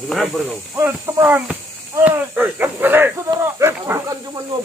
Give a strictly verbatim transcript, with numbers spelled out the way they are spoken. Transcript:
Teman. Saudara. Bukan cuma.